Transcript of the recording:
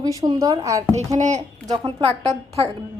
খুবই সুন্দর। আর এখানে যখন প্লাগটা